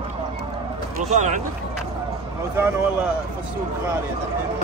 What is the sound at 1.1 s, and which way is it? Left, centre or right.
Speech, right.